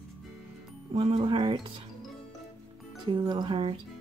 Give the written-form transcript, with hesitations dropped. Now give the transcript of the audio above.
One little heart, two little heart.